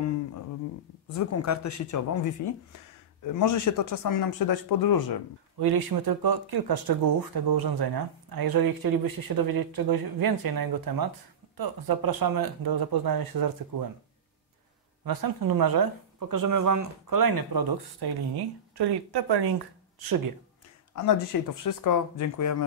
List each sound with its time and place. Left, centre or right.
1.0 s speech: left
4.3 s speech: left
5.6 s speech: right
15.0 s speech: right
20.0 s speech: right
20.9 s speech: left